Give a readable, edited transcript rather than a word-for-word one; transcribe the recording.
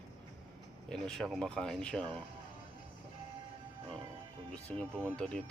Yan na siya, kumakain siya, oh. Oh, kung gusto niyo pumunta dito.